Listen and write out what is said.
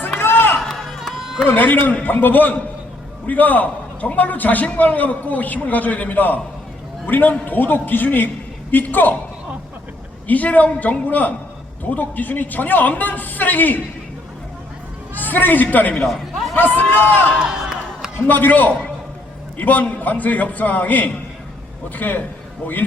끌어내리는 방법은 우리가 정말로 자신감을 갖고 힘을 가져야 됩니다. 우리는 도덕 기준이 있고 이재명 정부는 도덕 기준이 전혀 없는 쓰레기, 쓰레기 집단입니다. 맞습니다. 한마디로 이번 관세 협상이 어떻게 뭐